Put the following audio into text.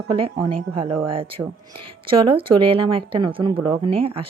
সকলে অনেক ভালো আছো। চলো চলে এলাম একটা নতুন ব্লগ নিয়ে।